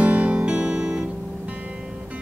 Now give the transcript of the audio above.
(no speech)